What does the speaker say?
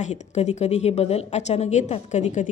आहेत. कधी कधी हे बदल अचानक येतात, कधी कधी.